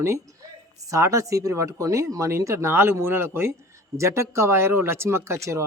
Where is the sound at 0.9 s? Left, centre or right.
Right.